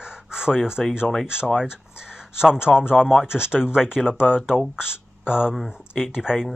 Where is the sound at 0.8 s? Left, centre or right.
Centre.